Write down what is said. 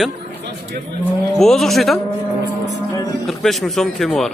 Бооз окшойт, а? 45 000 сом кеми бар.